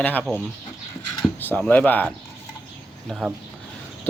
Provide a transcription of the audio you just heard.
นะครับผม 300 บาท นะครับ